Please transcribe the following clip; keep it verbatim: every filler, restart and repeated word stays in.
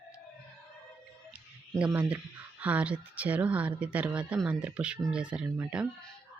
ఇంకా మంత్ర హారతి ఇచ్చారు. హారతి తర్వాత మంత్రపుష్పం చేశారనమాట.